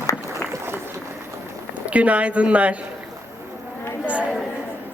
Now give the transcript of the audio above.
Günaydınlar.